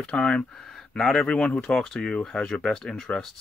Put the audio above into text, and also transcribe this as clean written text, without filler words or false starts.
Time. Not everyone who talks to you has your best interests.